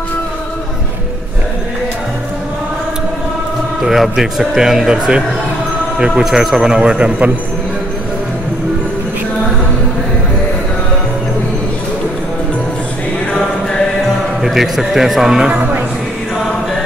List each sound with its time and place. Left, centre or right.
3.8 s speech: centre
4.6 s a man's voice: centre; by 7.3 s right
13.4 s music: centre
14.4 s a man's voice: centre
15.5 s music: right